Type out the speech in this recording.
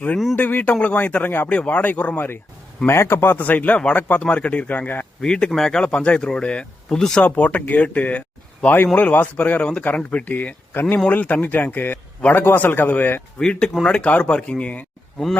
ரெண்டு வீட்டை உங்களுக்கு வாங்கி தர்றேங்க. அப்படியே வாடகை குற மாதிரி. மேக்க பார்த்த சைட்ல வடக்கு பார்த்த மாதிரி கட்டியிருக்காங்க. வீட்டுக்கு மேக்கால பஞ்சாயத்து ரோடு, புதுசா போட்ட கேட்டு, வாயு மூலையில் வாஸ்து பிரகாரம் வந்து கரண்ட் பெட்டி, கன்னி மூலையில் தண்ணி டேங்கு, வடக்கு வாசல் கதவு, வீட்டுக்கு முன்னாடி கார் பார்க்கிங், முன்னாடி.